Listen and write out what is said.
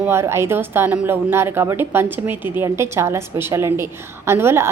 వారు 5వ స్థానంలో ఉన్నారు కాబట్టి పంచమి తిథి అంటే చాలా స్పెషల్ అండి. అందువల్ల.